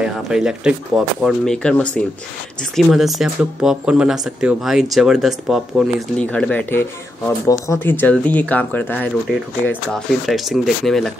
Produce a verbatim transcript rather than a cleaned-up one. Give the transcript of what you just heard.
यहाँ पर electric popcorn maker machine, जिसकी मदद से आप लोग पॉपकॉर्न बना सकते हो भाई। ज़बरदस्त पॉपकॉर्न इजली घर बैठे, और बहुत ही जल्दी ये काम करता है, रोटेट होके गाइस काफ़ी इंटरेस्टिंग देखने में लगता।